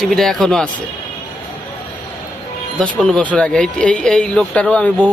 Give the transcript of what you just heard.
টিভিটা এখনো আছে, 10-15 বছর আগে। এই লোকটারও আমি বহু।